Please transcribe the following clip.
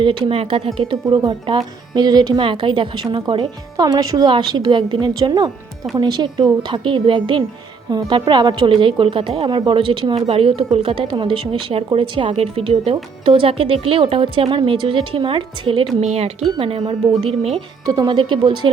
জেঠিমা একা থাকে, তো পুরো ঘরটা মেজো জেঠিমা একাই দেখাশোনা করে। তো আমরা শুধু আসি দু একদিনের জন্য, তখন এসে একটু থাকি দু একদিন, তারপরে আবার চলে যাই কলকাতায়। আমার বড় জেঠিমার বাড়িও তো কলকাতায়, তোমাদের সঙ্গে শেয়ার করেছি আগের ভিডিওতেও। তো যাকে দেখলে ওটা হচ্ছে আমার মেজো জেঠিমার ছেলের মেয়ে আর কি, মানে আমার বৌদির মেয়ে। তো তোমাদেরকে বলছিলাম।